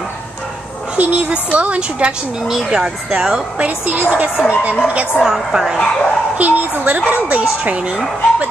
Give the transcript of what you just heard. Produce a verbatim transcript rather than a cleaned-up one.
He needs a slow introduction to new dogs though, but as soon as he gets to meet them, he gets along fine. He needs a little bit of leash training, but